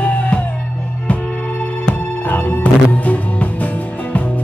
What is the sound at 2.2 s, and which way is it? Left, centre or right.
Music, left.